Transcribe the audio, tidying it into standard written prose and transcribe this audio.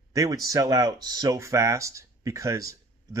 They would sell out so fast because the